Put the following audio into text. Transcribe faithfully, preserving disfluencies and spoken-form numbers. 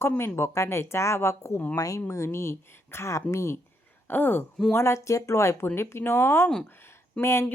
คอมเมนต์บอกกันได้จ้าว่าคุ้มไหมมื้อนี้คาบนี้ เออ หัวละเจ็ดร้อยพู้นเดะพี่น้อง แม่น